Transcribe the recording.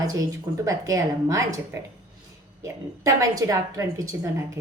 చేయించుకుంటూ బతికేయాలమ్మా అని చెప్పాడు. ఎంత మంచి డాక్టర్ అనిపించిందో నాకు.